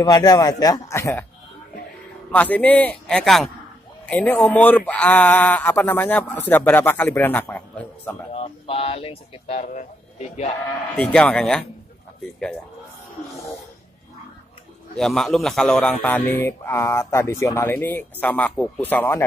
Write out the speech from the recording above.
Belum ada Mas ya. Mas ini, Kang, ini umur apa namanya sudah berapa kali beranak Mas? Sampai? Ya, paling sekitar 3. 3 makanya. 3 ya. Ya maklum lah kalau orang tani tradisional ini sama kuku sama.